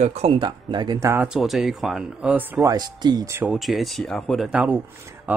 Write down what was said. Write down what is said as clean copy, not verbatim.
个空档来跟大家做这一款 Earthrise 地球崛起啊，或者大陆。